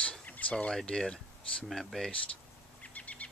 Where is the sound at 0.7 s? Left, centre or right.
Centre.